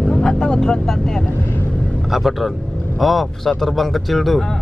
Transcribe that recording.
Kau nggak tahu drone tante ada? Apa drone? Oh, pesawat terbang kecil tuh.